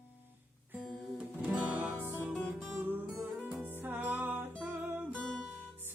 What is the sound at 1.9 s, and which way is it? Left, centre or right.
Music, right.